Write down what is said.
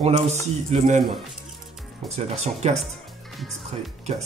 On a aussi le même, donc c'est la version Cast, Xpray Cast.